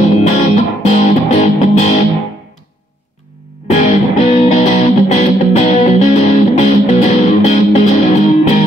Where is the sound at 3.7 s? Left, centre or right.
Left.